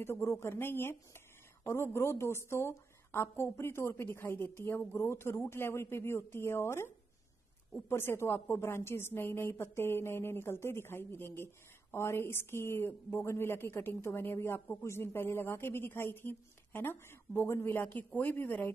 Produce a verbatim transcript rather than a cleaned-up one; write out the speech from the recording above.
तो ग्रो करना ही है। और वो ग्रोथ दोस्तों आपको ऊपरी तौर पे दिखाई देती है, वो growth root level पे भी होती है और ऊपर से तो आपको ब्रांचेस नई नई पत्ते नए नए निकलते दिखाई भी देंगे। और इसकी बोगनविला की कटिंग तो मैंने अभी आपको कुछ दिन पहले लगा के भी दिखाई थी, है ना। बोगनविला की कोई भी वैरायटी।